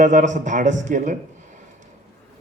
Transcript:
जरासं धाडस केलं.